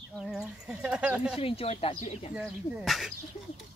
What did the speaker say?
Oh yeah. At least you enjoyed that. Do it again. Yeah, we did.